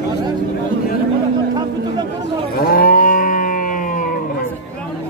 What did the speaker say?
(no speech)